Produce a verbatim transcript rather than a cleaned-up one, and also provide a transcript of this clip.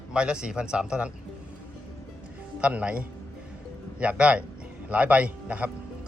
ใบละ สี่พันสามร้อย เท่านั้น ท่านไหน อยากได้หลายใบนะครับ